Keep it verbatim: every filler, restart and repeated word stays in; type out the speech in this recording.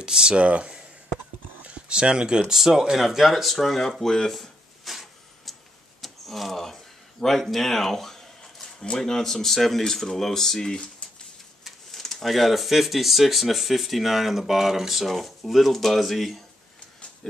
It's uh, sounding good. So, and I've got it strung up with, uh, right now, I'm waiting on some seventies for the low C. I got a fifty-six and a fifty-nine on the bottom, so little buzzy.